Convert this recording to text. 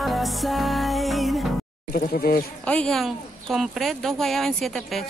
Oigan, compré dos guayabas en 7 pesos.